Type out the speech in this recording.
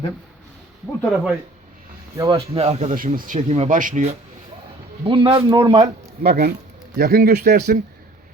Bu tarafa yavaş yine arkadaşımız çekime başlıyor. Bunlar normal. Bakın yakın göstersin.